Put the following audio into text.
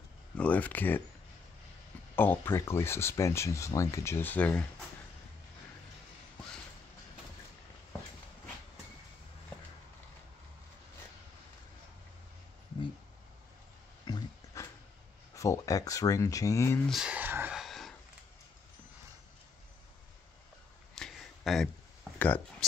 The lift kit, all prickly suspensions, linkages there. Full X-ring chains. I got